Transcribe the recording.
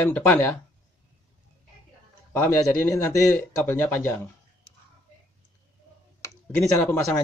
depan ya. Paham ya? Jadi ini nanti kabelnya panjang. Begini cara pemasangannya.